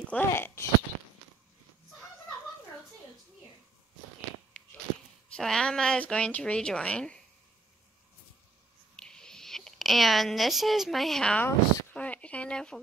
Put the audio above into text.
Glitched. So happened to that one girl too. It's weird. Okay, join. So Emma is going to rejoin. And this is my house, kind of.